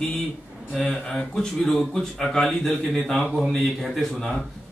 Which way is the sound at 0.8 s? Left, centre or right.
Left.